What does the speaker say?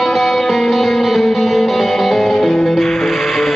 (no speech)